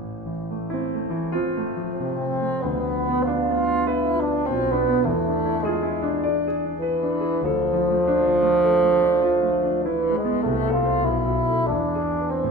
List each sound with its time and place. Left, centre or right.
8.2 s music: centre
11.0 s music: centre